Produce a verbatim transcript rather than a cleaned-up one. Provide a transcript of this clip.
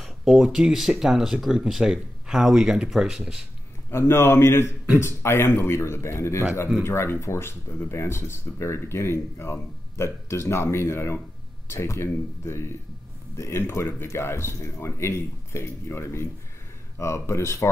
Or do you sit down as a group and say, how are we going to approach this? Uh, no, I mean, it's, it's I am the leader of the band. It is Right. I'm the driving force of the band since the very beginning. Um, that does not mean that I don't take in the, the input of the guys on anything, you know what I mean? Uh, but as far